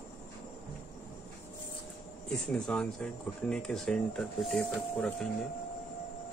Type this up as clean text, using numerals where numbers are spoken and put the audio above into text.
इस निशान से घुटने के सेंटर पे टेप को रखेंगे।